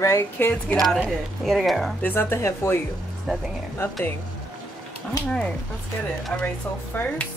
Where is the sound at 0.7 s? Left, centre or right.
Centre.